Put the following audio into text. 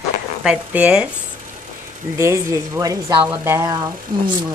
But this is what it's all about.